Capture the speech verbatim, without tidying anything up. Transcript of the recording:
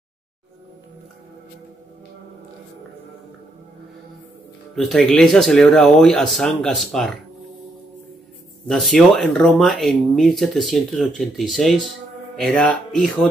Nuestra iglesia celebra hoy a San Gaspar. Nació en Roma en mil setecientos ochenta y seis, era hijo